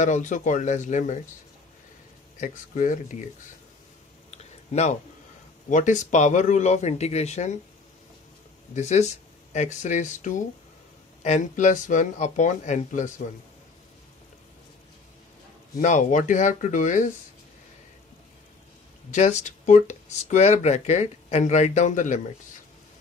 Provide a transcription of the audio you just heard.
Are also called as limits, x square dx. Now, what is power rule of integration? This is x raised to n plus 1 upon n plus 1. Now, what you have to do is just put square bracket and write down the limits.